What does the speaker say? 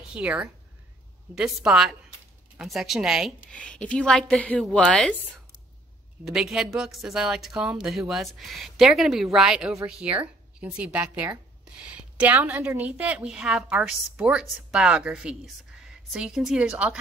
Here, this spot on section A. If you like the Who Was, the big head books, as I like to call them, the Who Was, they're going to be right over here. You can see back there. Down underneath it, we have our sports biographies. So you can see there's all